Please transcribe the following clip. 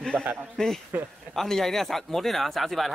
บาท นี่อันนี้ใหญ่เนี่ยหมดนี่นะ30 บาท